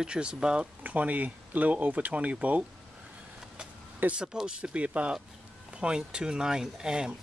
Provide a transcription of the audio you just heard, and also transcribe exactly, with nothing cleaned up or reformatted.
Which is about twenty, a little over twenty volt. It's supposed to be about zero point two nine amp.